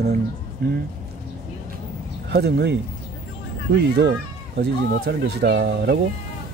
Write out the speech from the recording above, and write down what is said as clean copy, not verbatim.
하등의 의의도 가지지 못하는 것이다 라고.